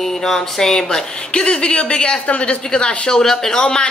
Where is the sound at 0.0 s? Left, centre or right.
Centre.